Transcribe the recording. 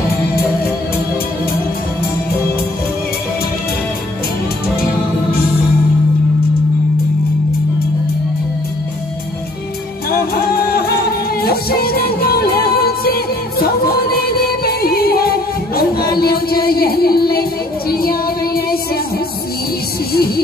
有谁能够了解做我你的悲哀？龙啊流着眼泪，只要对笑嘻嘻。